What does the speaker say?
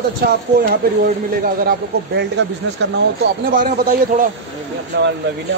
अच्छा आपको यहाँ पे रिवॉर्ड मिलेगा अगर आप लोग को बेल्ट का बिजनेस करना हो तो। अपने बारे में बताइए थोड़ा। अपना नवीन।